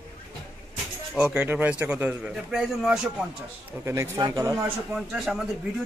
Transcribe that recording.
ওকে, এটার প্রাইসটা কত আসবে? এটার price 950। Okay, next one colour. 950। আমাদের ভিডিও।